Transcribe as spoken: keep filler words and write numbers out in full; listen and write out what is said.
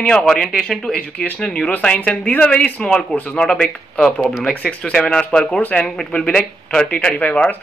Your orientation to educational neuroscience, and these are very small courses, not a big uh, problem, like six to seven hours per course, and it will be like thirty, thirty-five hours.